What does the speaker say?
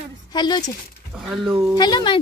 ཧེ་ལོ་ཅེ། ཧེ་ལོ། Hello, my.